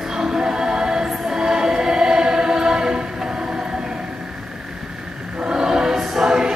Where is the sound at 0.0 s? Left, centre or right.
Centre.